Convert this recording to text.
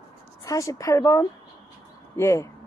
48번. 예.